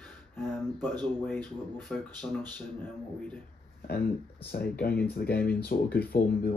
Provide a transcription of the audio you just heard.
But as always, we'll focus on us and what we do. And say going into the game in sort of good form with